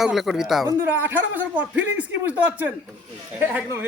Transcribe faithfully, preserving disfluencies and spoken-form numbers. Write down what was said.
ওগুলো করবি তাও। বন্ধুরা, আঠারো বছর পর ফিলিংস কি বুঝতে পারছেন? একদম।